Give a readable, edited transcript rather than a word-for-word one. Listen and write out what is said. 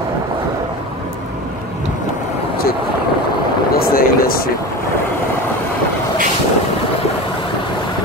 Check. That's the industry.